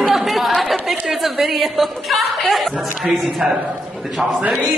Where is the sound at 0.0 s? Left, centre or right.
Centre.